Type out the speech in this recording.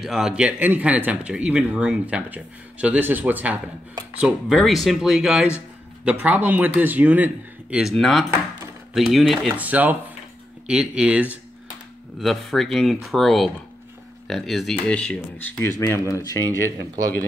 get any kind of temperature, even room temperature. So this is what's happening. So very simply, guys, the problem with this unit is not the unit itself. It is the freaking probe that is the issue. Excuse me, I'm going to change it and plug it